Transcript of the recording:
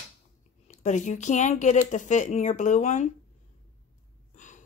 But if you can get it to fit in your blue one,